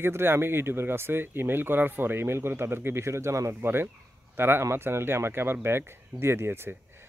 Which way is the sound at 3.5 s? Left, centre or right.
Right.